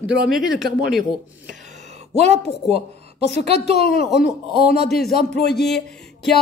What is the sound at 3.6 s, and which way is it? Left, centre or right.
Speech, left.